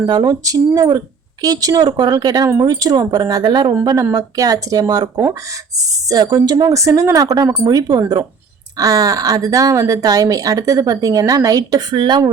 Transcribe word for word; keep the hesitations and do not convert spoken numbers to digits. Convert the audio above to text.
இருந்தாலும் சின்ன ஒரு கீச்சுன்னு ஒரு குரல் கேட்டால் நம்ம முழிச்சிருவோம் பாருங்கள். அதெல்லாம் ரொம்ப நமக்கே ஆச்சரியமாக இருக்கும். கொஞ்சமாக அவங்க சினுங்கினா கூட நமக்கு முழிப்பு வந்துடும். அதுதான் வந்து தாய்மை. அடுத்தது பார்த்திங்கன்னா நைட்டு ஃபுல்லாக.